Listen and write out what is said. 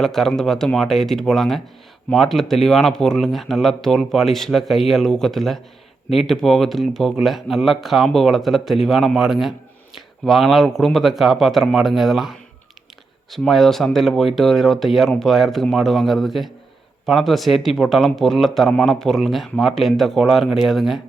கறந்து பார்த்து மாட்டை ஏற்றிட்டு போகலாங்க. மாட்டில் தெளிவான பொருளுங்க. நல்லா தோல் பாலிஷில், கைகால் ஊக்கத்தில், நீட்டு போகத்தில் போக்கில், நல்லா காம்பு வளத்தில் தெளிவான மாடுங்க. வாங்கினா ஒரு குடும்பத்தை காப்பாற்றுற மாடுங்க இதெல்லாம். சும்மா ஏதோ சந்தையில் போயிட்டு ஒரு 25,000 30,000த்துக்கு மாடு வாங்குறதுக்கு பணத்தை சேர்த்தி போட்டாலும் பொருளை தரமான பொருளுங்க. மாட்டில் எந்த கோளாறும் கிடையாதுங்க.